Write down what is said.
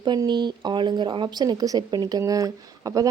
பண்ணி ஆளுங்கிற ஆப்ஷனுக்கு செட் பண்ணிக்கோங்க. அப்போ தான்.